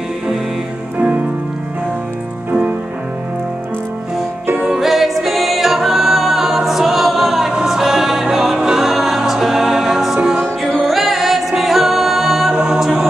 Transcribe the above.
You raise me up so I can stand on mountains. You raise me up to